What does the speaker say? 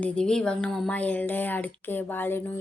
ಬಂದಿದ್ದೀವಿ. ಇವಾಗ ನಮ್ಮಮ್ಮ ಎಲೆ ಅಡಿಕೆ ಬಾಳೆಹಣ್ಣು.